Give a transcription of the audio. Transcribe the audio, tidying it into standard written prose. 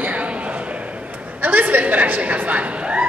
Elizabeth would actually have fun.